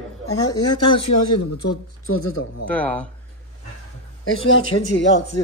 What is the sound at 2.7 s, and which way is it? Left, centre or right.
Speech, centre.